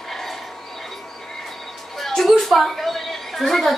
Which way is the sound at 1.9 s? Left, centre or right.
Centre.